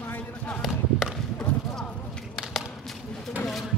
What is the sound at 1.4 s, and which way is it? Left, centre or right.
Speech, centre.